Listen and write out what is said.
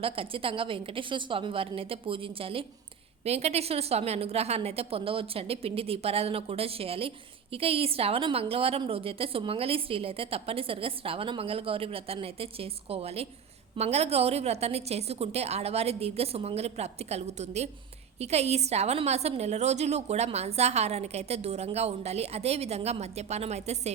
ఖచ్చితంగా వెంకటేశ్వర స్వామి వారిని అయితే పూజించాలి. వెంకటేశ్వర స్వామి అనుగ్రహాన్ని అయితే పొందవచ్చండి. పిండి దీపారాధన కూడా చేయాలి. ఇక ఈ శ్రావణ మంగళవారం రోజైతే సుమంగళి స్త్రీలు అయితే తప్పనిసరిగా శ్రావణ మంగళగౌరి వ్రతాన్ని అయితే చేసుకోవాలి. మంగళగౌరి వ్రతాన్ని చేసుకుంటే ఆడవారి దీర్ఘ సుమంగళి ప్రాప్తి కలుగుతుంది. ఇక ఈ శ్రావణ మాసం నెల రోజులు కూడా మాంసాహారానికి అయితే దూరంగా ఉండాలి. అదేవిధంగా మద్యపానం అయితే.